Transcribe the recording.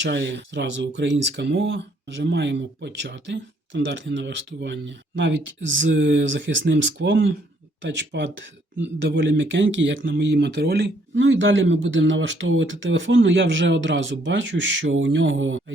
Зразу українська мова. Нажимаємо "Почати". Стандартні налаштування. Навіть з захисним склом тачпад доволі м'якенький, як на моїй Моторолі. Ну і далі ми будемо налаштовувати телефон. Ну, я вже одразу бачу, що у нього